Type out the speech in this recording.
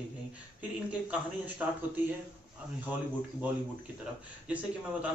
गई। फिर इनके कहानी स्टार्ट होती है हॉलीवुड की, बॉलीवुड की तरफ। जैसे कि मैं बताना।